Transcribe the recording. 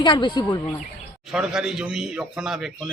আর বেশি বলবো না। সরকারি জমি রক্ষণাবেক্ষণের।